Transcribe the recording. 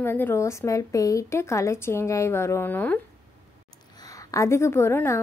வந்து rose smell போயிட்டு colour change ஆகி வரணும். அதுக்கு பிறகு நாங்கள்.